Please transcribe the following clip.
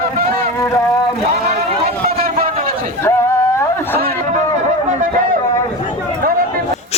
অত্যাচার করে চলেছে।